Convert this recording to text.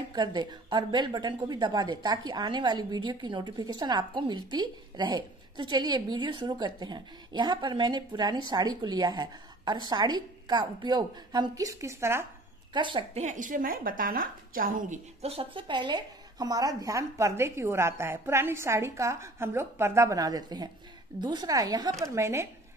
कर दे और bell button को भी दबा दे ताकि आने वाली वीडियो की नोटिफिकेशन आपको मिलती रहे। तो चलिए वीडियो शुरू करते हैं। यहाँ पर मैंने पुरानी साड़ी को लिया है और साड़ी का उपयोग हम किस किस तरह कर सकते हैं इसे मैं बताना चाहूंगी। तो सबसे पहले हमारा ध्यान पर्दे की ओर आता है। पुरानी साड़ी का हम लोग पर्दा बना देते हैं। दूसरा, यहाँ पर मैंने